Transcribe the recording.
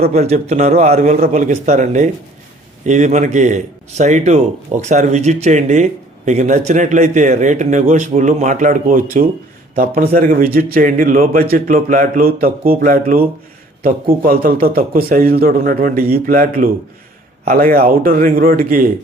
రూపాయలు చెప్తున్నారు, 6,000 రూపాయలకి ఇస్తారండి. ఇది మనకి సైటు ఒకసారి విజిట్ చేయండి. మీకు నచ్చినట్లయితే రేటు నెగోషియబుల్, మాట్లాడుకోవచ్చు. తప్పనిసరిగా విజిట్ చేయండి. లో బడ్జెట్లో ప్లాట్లు, తక్కువ ప్లాట్లు, తక్కువ కొలతలతో, తక్కువ సైజులతో ఉన్నటువంటి ఈ ప్లాట్లు, అలాగే ఔటర్ రింగ్ రోడ్డుకి.